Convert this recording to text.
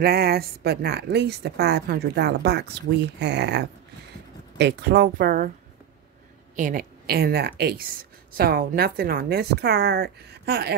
Last but not least, the $500 box, we have a clover and an ace. So nothing on this card. However,